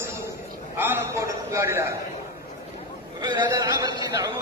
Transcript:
Caalamkoo dhan u gaadhi lahaa. Wuxuu yidhi haddaan camalkiina.